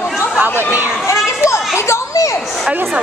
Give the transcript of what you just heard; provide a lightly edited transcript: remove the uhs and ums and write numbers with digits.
I wasn't here. And guess what? He gonna miss. Oh, yes, I